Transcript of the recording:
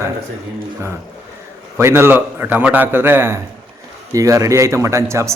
ಹಾಂ, final tomato ಹಾಕಿದ್ರೆ ಈಗ ರೆಡಿ ಆಯಿತು ಮಟನ್ ಚಾಪ್ಸ್.